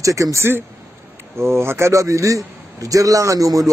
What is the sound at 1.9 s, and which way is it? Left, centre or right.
Speech, right.